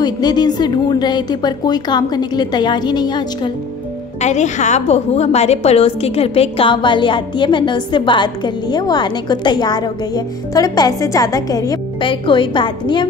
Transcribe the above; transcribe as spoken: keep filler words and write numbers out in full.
इतने दिन से ढूंढ रहे थे पर कोई काम करने के लिए तैयार ही नहीं है आजकल। अरे हाँ बहू, हमारे पड़ोस के घर पे एक काम वाली आती है, मैंने उससे बात कर ली है, वो आने को तैयार हो गई है। थोड़े पैसे ज़्यादा करिए पर कोई बात नहीं, हम।